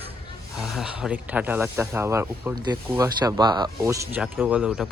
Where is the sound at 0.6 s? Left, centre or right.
Centre.